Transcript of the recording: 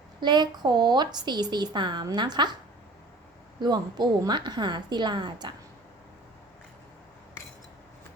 เลขโค้ด 443 นะคะ หลวงปู่มหาศิลาจ้ะ